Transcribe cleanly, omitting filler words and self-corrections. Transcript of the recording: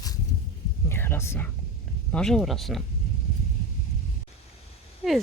Niech rosną. Może urosną. Jest.